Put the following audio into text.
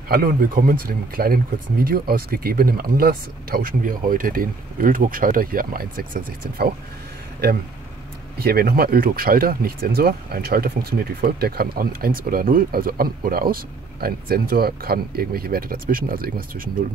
Hallo und willkommen zu dem kleinen kurzen Video. Aus gegebenem Anlass tauschen wir heute den Öldruckschalter hier am 1.6er 16V. Ich erwähne nochmal, Öldruckschalter, nicht Sensor. Ein Schalter funktioniert wie folgt, der kann an 1 oder 0, also an oder aus. Ein Sensor kann irgendwelche Werte dazwischen, also irgendwas zwischen 0 und